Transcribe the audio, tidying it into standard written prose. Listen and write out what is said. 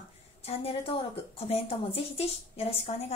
チャンネル登録、コメントもぜひぜひよろしくお願い。